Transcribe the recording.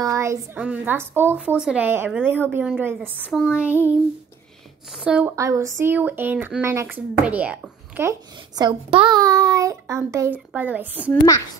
Guys, that's all for today. I really hope you enjoyed the slime. So I will see you in my next video. Okay? So bye. By the way, smash.